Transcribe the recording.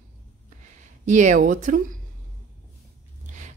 E é outro.